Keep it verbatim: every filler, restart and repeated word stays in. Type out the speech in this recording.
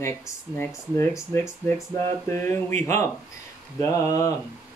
Next, next, next, next, next natin. We have the